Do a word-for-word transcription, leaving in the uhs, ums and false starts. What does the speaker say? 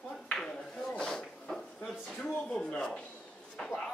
What the hell? That's two of them now. Wow.